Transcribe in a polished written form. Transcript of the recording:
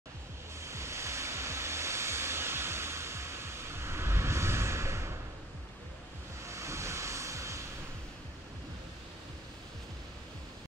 (no speech)